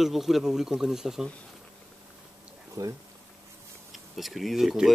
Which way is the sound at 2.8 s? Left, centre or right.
Right.